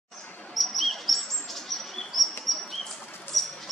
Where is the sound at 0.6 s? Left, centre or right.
Centre.